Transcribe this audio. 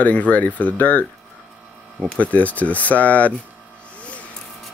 Cuttings ready for the dirt. We'll put this to the side.